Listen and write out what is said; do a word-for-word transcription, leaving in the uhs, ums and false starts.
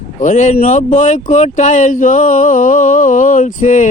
ওরে নব্বই কোটায় জ্বলছে।